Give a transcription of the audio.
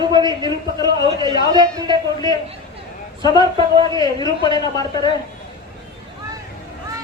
ಅನುಭವಿ ನಿರೂಪಕರು. ಅವರಿಗೆ ಯಾವುದೇ ಕ್ರೀಡೆ ಕೊಡ್ಲಿ, ಸಮರ್ಪಕವಾಗಿ ನಿರೂಪಣೆಯನ್ನ ಮಾಡ್ತಾರೆ.